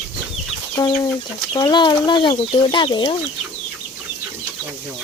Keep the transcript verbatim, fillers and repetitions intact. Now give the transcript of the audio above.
Con có lo lo rằng của tôi đã bé.